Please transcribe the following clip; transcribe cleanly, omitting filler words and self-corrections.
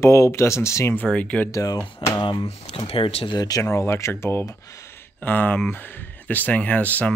Bulb doesn't seem very good though, compared to the General Electric bulb. This thing has some